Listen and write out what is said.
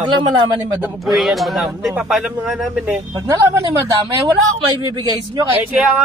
Huwag lang malaman ni Madam. Bubuhay yan, madam. Hindi, papaalam na nga namin eh. Pag nalaman ni Madam, eh wala akong maibibigay sa inyo kahit Eh, kaya nga.